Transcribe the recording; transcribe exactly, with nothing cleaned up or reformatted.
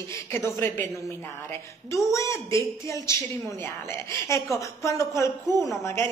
Che dovrebbe nominare due addetti al cerimoniale. Ecco, quando qualcuno magari